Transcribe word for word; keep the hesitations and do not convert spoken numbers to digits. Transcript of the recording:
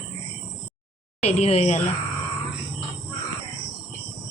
Ready হয়ে গেল।